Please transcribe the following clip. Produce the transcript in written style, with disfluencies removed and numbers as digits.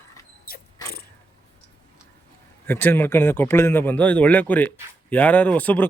Exchange ಮಾಡ್ಕೊಂಡಿದ್ದೆ. ಕೊಪ್ಪಳದಿಂದ ಬಂದು. ಇದು ಒಳ್ಳೆ ಕುರಿ. ಯಾರು ಹೊಸಬ್ರು.